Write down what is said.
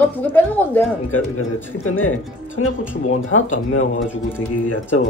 두 개 빼는 건데. 그러니까 내가 최근에 청양고추 먹었는데 하나도 안 매워가지고 되게 얕잡아.